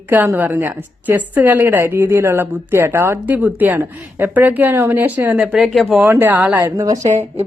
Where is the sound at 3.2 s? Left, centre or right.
Right.